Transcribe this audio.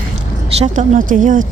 Sab tom no ces yog.